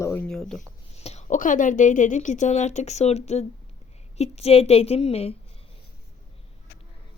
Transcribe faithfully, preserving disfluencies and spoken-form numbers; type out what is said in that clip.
Oynuyorduk. O kadar D dedim ki Can artık sordu. Hiç C dedim mi?